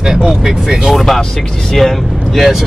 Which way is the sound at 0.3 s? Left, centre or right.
Centre.